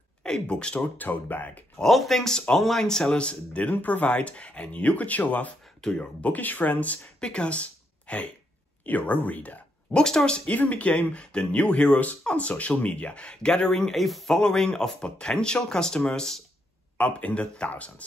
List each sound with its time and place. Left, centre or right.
0.2 s speech: centre
0.9 s speech: left
1.8 s speech: centre; by 5.5 s left
5.8 s speech: centre
6.2 s speech: left
7.2 s speech: centre
9.9 s speech: centre
10.5 s speech: left; by 16.4 s centre
17.0 s speech: left